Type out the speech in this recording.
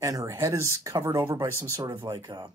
And her head is covered over by some sort of like